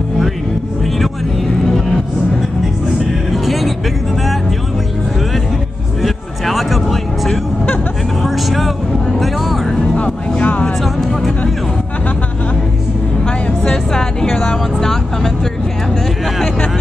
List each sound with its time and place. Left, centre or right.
3.4 s vehicle: centre
6.0 s a sound: centre
8.2 s vehicle: centre
9.9 s music: left
10.8 s a sound: centre
13.9 s music: centre